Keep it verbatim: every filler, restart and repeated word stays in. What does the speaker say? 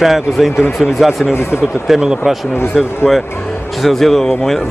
Прашањето за интернационализација на универзитетот е темелно прашање на универзитетот кое ќе се разгледува во